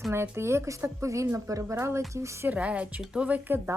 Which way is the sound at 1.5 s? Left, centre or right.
Right.